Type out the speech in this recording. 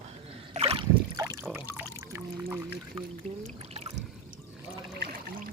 Oo. May litidol.